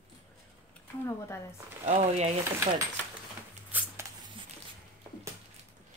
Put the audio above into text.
I don't know what that is. Oh yeah, you have to put.